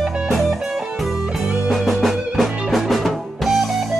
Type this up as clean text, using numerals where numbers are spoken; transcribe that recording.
(no speech)